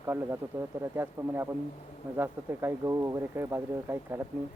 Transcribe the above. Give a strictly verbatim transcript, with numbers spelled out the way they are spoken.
काढलं जात होतं. तर त्याचप्रमाणे आपण जास्त तर काही गहू वगैरे काही बाजरी वगैरे काही काढत नाही.